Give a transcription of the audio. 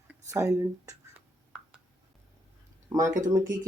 Silent. মাকে তুমি কি কি